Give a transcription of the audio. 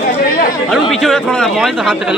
अरुण पीछे हो थोड़ा, मोबाइल तो हाथ।